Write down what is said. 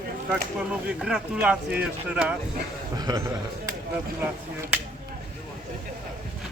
Tak, panowie, gratulacje jeszcze raz. Gratulacje.